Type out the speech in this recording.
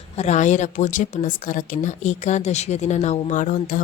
ರಾಯರ ಪೂಜೆ ಪುನಸ್ಕಾರಕ್ಕಿಂತ ಏಕಾದಶಿಯ ದಿನ ನಾವು ಮಾಡುವಂತಹ.